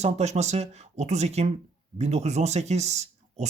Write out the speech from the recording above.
Antlaşması 30 Ekim 1918.